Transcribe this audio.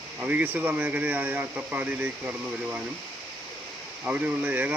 അവികസിത മേഖലയായ അട്ടപ്പാടിയിലേക്ക് കടന്നു വരുവാനും അവിടെയുള്ള ഏക.